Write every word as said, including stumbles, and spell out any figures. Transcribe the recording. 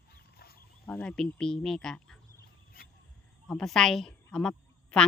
ปล่อยไว้เป็นปีแม่ก็ เอามาใส่เอามาฝัง